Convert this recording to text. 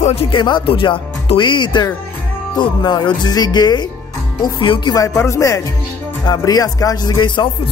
Eu tinha queimado tudo já. Tweeter, tudo. Não, eu desliguei o fio que vai para os médios. Abri as caixas, desliguei só o fio.